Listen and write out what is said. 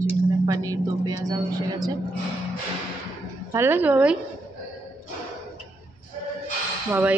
এখানে পনির দো পেঁয়াজাও এসে গেছে। ভালো লাগছে বাবাই? বাবাই।